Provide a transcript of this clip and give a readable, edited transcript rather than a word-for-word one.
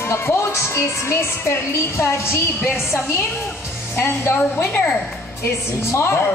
The coach is Miss Perlita G. Bersamin, and our winner is Mark.